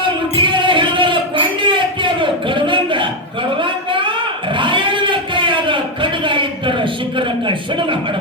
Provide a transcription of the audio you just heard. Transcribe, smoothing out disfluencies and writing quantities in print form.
ಮುಟ್ಟಿಗೆ ಹಿಡಿದರ ಕೊಂಡಿ ಎತ್ತಿ ಅದು ಕಡ್ದಂಗ. ಕಡ್ದಂಗ. ರಾಯಣ್ಣನ ಕೈಯಾಗ ಖಡ್ಗ ಇದ್ದರ ಶಿಖರಕ ಶಿಡನ.